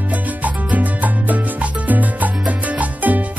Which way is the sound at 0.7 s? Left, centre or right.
Right.